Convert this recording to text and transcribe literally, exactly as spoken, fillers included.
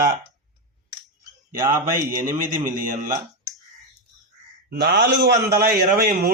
యాభై ఎనిమిది మిలియన్ల నాలుగు వందల ఇరవై మూడు.